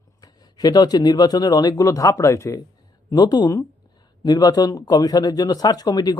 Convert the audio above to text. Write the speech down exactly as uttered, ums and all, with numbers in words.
সেটা হচ্ছে নির্বাচনের অনেকগুলো ধাপ রয়েছে। নতুন নির্বাচন কমিশনের জন্য সার্চ কমিটি।